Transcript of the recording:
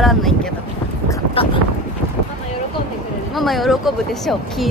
らんないけど買った。ママ喜んでくれる。ママ喜ぶでしょう。黄